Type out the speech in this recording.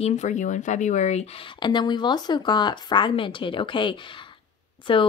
Theme for you in February. And then we've also got fragmented. Okay, so